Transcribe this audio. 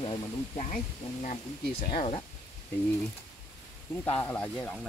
Rồi mà nuôi trái, ông Nam cũng chia sẻ rồi đó, thì chúng ta là giai đoạn này.